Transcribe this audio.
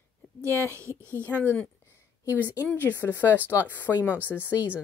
Yeah, he hasn't. He was injured for the first, 3 months of the season.